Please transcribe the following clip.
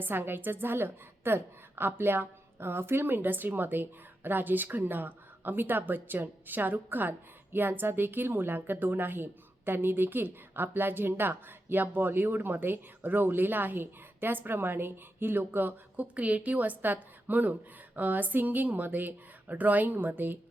सांगायचं झालं तर आपल्या फिल्म इंडस्ट्रीमध्ये राजेश खन्ना, अमिताभ बच्चन, शाहरुख खान यांचा देखील मुलांक 2 आहे. त्यांनी देखील आपला झेंडा या बॉलिवूडमध्ये रोवलेला आहे. त्याचप्रमाणे ही लोकं खूप क्रिएटिव्ह असतात, म्हणून सिंगिंगमध्ये, ड्रॉइंगमध्ये.